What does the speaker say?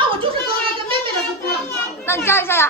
我就是哥哥跟妹妹的姑姑了。那你叫一下呀。